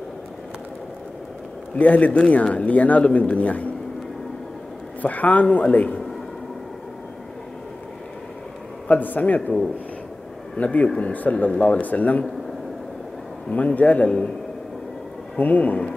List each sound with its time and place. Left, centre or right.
1.8 s speech: left
5.0 s speech: left
8.8 s a man's voice: left
10.6 s speech: left
11.5 s speech: left
11.8 s speech: left
13.5 s speech: left
15.3 s speech: left